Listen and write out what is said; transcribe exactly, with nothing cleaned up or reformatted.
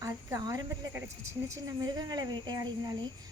அதுக்கு ஆரம்பத்தில் கிடச்ச சின்ன சின்ன மிருகங்களை வேட்டையாடி இருந்தாலே.